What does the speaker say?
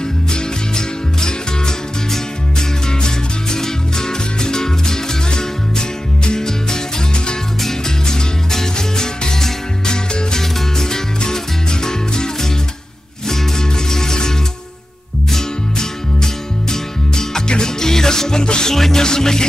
¿A qué le tiras cuando sueñas, México?